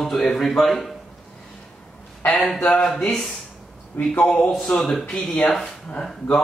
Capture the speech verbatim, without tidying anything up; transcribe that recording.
To everybody. And uh, this we call also the P D F, uh,